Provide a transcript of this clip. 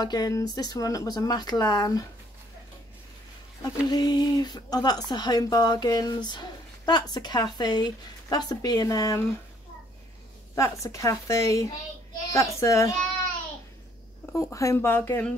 Bargains. This one was a Matalan, I believe. Oh, that's a Home Bargains. That's a Kathy. That's a B&M. That's a Kathy. That's a Home Bargains.